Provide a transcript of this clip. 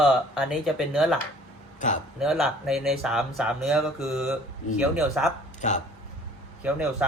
อันนี้จะเป็นเนื้อหลัก ครับ เนื้อหลักในสามเนื้อก็คือเขียวเหนียวซับ ครับ เขียวเหนียวซับ